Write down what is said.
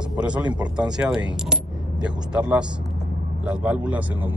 Por eso la importancia de ajustar las válvulas en los